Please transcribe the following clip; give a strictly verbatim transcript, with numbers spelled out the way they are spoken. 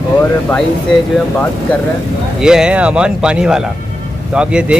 और भाई से जो हम बात कर रहे हैं, ये है अमान पानी वाला। तो आप ये देख।